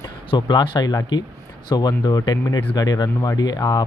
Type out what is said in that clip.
So ಪ್ಲಾಶ್ oil ಹಾಕಿ, so ಒಂದು 10 minutes ಗಾಡಿ run ಮಾಡಿ. ಆ.